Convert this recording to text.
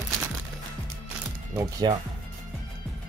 Donc il y a